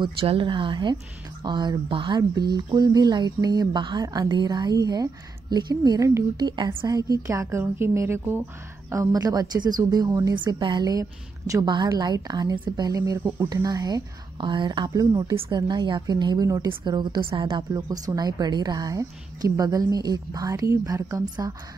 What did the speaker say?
चल रहा है और बाहर बिल्कुल भी लाइट नहीं है, बाहर अंधेरा ही है। लेकिन मेरा ड्यूटी ऐसा है कि क्या करूं कि मेरे को मतलब अच्छे से सुबह होने से पहले, जो बाहर लाइट आने से पहले मेरे को उठना है। और आप लोग नोटिस करना या फिर नहीं भी नोटिस करोगे तो शायद आप लोग को सुनाई पड़ ही रहा है कि बगल में एक भारी भरकम सा।